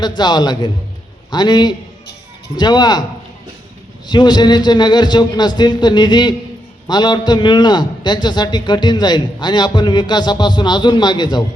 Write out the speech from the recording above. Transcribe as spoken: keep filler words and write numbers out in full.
जावं लागेल. आणि जेव्हा शिवसेनेचे नगरसेवक नसतील तर निधी मला वाटतं मिळणं त्यांच्यासाठी कठीण जाईल आणि आपण विकासापासून अजून मागे जाऊ.